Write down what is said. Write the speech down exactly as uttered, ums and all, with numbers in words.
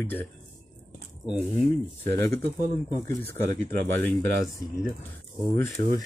Homem, será que eu tô falando com aqueles caras que trabalham em Brasília? Oxe, oxe.